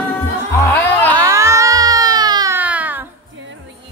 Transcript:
¡Ah!